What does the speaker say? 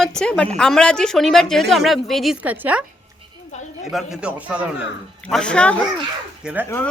হচ্ছে, বাট আমরা আজকে শনিবার যেহেতু আমরা ভেজিস খাচ্ছি। হ্যাঁ, এবার খেতে অসাধারণ লাগবে। অসাধারণ। খেতে?